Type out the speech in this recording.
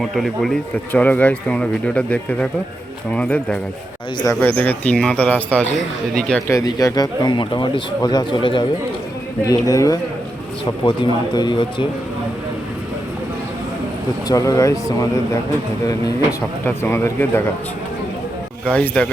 কুমোরটুলি বলি। তো চলো গাইস, তোমরা ভিডিওটা দেখতে থাকো, তোমাদের দেখাচ্ছি। গাইস দেখো, এদিকে তিন মাথা রাস্তা আছে, এদিকে একটা এদিকে একটা, তো মোটামুটি সোজা চলে যাবে, গিয়ে দেখবে সব প্রতিমা তৈরি হচ্ছে। তো চলো গাইস, তোমাদের দেখাই, ভেতরে নিয়ে গিয়ে সবটা তোমাদেরকে দেখাচ্ছি। গাইস দেখো।